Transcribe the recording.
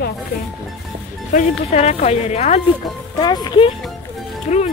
Poi si possono raccogliere albicocche, peschi, prugne.